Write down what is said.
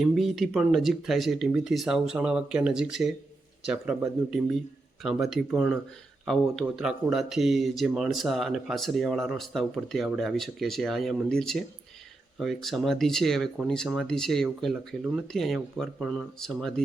ટીંબીથી પણ નજીક થાય છે. ટીંબીથી સાવ સાણાવાક્યા નજીક છે, જાફરાબાદનું ટીંબી. ખાંભાથી પણ આવો તો ત્રાકુડાથી જે માણસા અને ફાસરિયાવાળા રસ્તા ઉપરથી આપણે આવી શકીએ છીએ. આ અહીંયા મંદિર છે. હવે એક સમાધિ છે. હવે કોની સમાધિ છે એવું કંઈ લખેલું નથી અહીંયા ઉપર, પણ સમાધિ.